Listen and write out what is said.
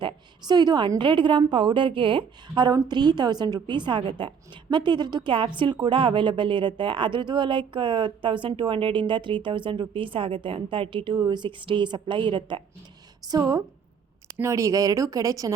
So ಇದು 100 gram ಪೌಡರ್ಗೆ around 3000 rupees ಆಗುತ್ತೆ. ಮತ್ತು ಇದ್ರದ್ದು ಕ್ಯಾಪ್ಸುಲ್ ಕೂಡ ಅವೈಲಬಲ್ ಇರುತ್ತೆ. ಅದ್ರದ್ದು ಲೈಕ್ 1200ಇಂದ 3000 ರುಪೀಸ್ ಆಗುತ್ತೆ. ಒಂದು 30 to 60 supply ಇರುತ್ತೆ. ಸೊ ನೋಡಿ, ಈಗ ಎರಡೂ ಕಡೆ ಚೆನ್ನಾಗಿ.